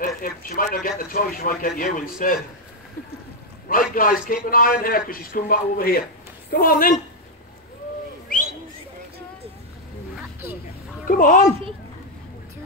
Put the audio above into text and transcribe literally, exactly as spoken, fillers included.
If she might not get the toy, she might get you instead. Right, guys, keep an eye on her because she's coming back over here. Come on, then. Come on.